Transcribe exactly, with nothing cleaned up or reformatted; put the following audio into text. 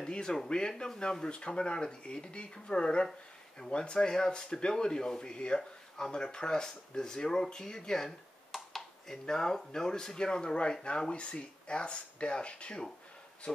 These are random numbers coming out of the A to D converter, and once I have stability over here, I'm gonna press the zero key again, and now notice again on the right, now we see S dash two. So